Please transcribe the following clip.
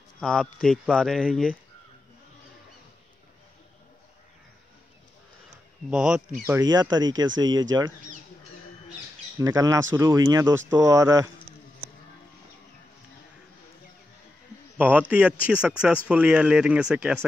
आप देख पा रहे हैं ये बहुत बढ़िया तरीके से ये जड़ निकलना शुरू हुई हैं दोस्तों, और बहुत ही अच्छी सक्सेसफुल ये लेयरिंग इसे कह सकते।